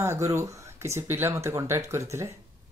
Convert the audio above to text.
ଆଗରୁ କିଛି ପିଲା ମୋତେ କଣ୍ଟାକ୍ଟ କରିଥିଲେ।